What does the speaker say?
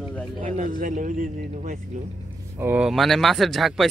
ও মানে মাছের ঝাঁক পাইছিল।